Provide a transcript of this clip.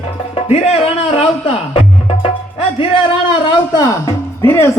ધીરે રાણા રાવતા, એ ધીરે રાણા રાવતા, ધીરે.